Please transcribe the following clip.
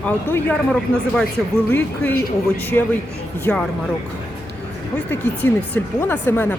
А той ярмарок називається Великий овочевий ярмарок. Ось такі ціни в Сільпо на Семена.